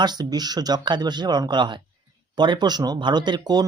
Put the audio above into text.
March বিশ্ব যক্ষ্মা দিবস হিসেবে পালন করা হয়। পরের প্রশ্ন, ভারতের কোন